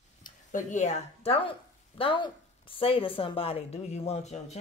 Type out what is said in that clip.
But yeah, don't say to somebody, do you want your